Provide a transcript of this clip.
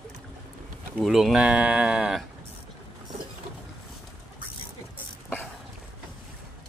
Gulung nah.